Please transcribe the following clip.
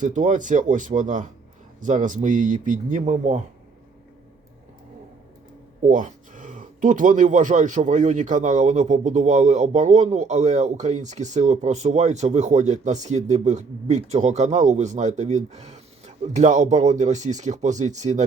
Ситуація, ось вона. Зараз ми її піднімемо. О. Тут вони вважають, що в районі каналу вони побудували оборону, але українські сили просуваються, виходять на східний бік цього каналу. Ви знаєте, він для оборони російських позицій на